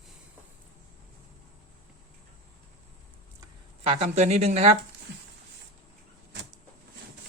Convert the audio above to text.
ฝากคำเตือนนิดนึงนะครับ